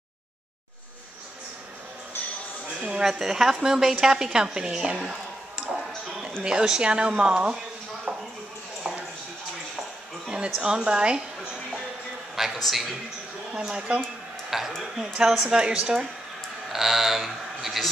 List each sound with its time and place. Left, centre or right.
2.8 s a woman's voice: centre
5.6 s music: centre
6.4 s speech: centre
8.8 s a sound: centre
10.6 s a woman's voice: centre
12.5 s speech: centre
13.5 s a woman's voice: centre
14.5 s speech: centre
15.2 s a woman's voice: centre
16.7 s speech: centre